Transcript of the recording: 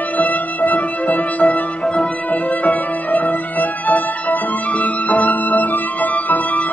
(no speech)